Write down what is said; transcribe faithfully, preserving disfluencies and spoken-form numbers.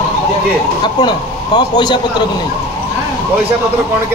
କିଏ? ଆପଣ କ'ଣ ପଇସା ପତ୍ରକୁ ନେଇ? ପଇସା ପତ୍ର କ'ଣ?